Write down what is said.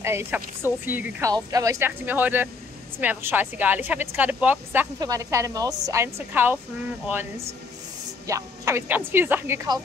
Ey, ich habe so viel gekauft, aber ich dachte mir heute, ist mir einfach scheißegal. Ich habe jetzt gerade Bock, Sachen für meine kleine Maus einzukaufen und ja, ich habe jetzt ganz viele Sachen gekauft.